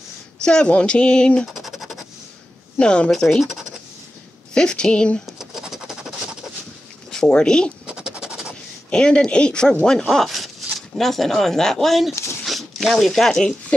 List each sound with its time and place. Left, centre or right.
0.4 s speech: centre
1.5 s scratch: centre
2.8 s speech: centre
3.3 s speech: centre
4.6 s speech: centre
5.2 s scratch: centre
7.1 s speech: centre
7.8 s scratch: centre
8.9 s speech: centre
10.0 s speech: centre